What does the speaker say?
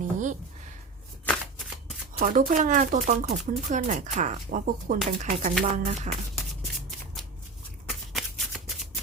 นี้ ขอดูพลังงานตัวตนของเพื่อนๆหน่อยค่ะ ว่าพวกคุณเป็นใครกันบ้างนะคะ